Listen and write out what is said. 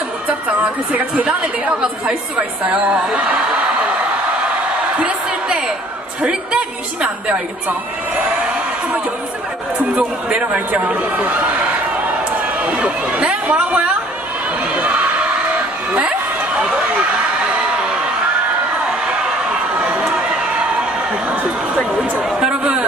못 잡잖아. 그래서 제가 계단에 내려가서 갈 수가 있어요. 그랬을 때 절대 미시면 안 돼요. 알겠죠? 한번 연습을 종종 내려갈게요, 여러분. 네? 뭐라고요? 네? 여러분.